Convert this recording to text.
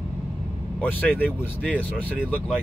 Or say they was this, or say they look like